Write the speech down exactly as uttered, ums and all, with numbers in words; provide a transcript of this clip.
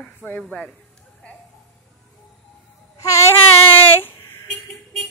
For everybody. Okay. Hey, hey.